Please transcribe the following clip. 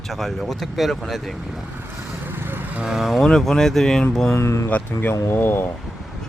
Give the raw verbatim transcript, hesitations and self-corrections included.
도착하려고 택배를 보내드립니다. 어, 오늘 보내드리는 분 같은 경우.